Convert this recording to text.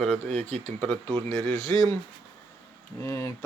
Який температурний режим.